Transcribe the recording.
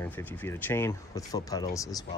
50 feet of chain with foot pedals as well.